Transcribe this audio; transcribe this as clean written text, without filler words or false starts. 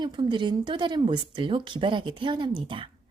용품들은 또 다른 모습들로 기발하게 태어납니다.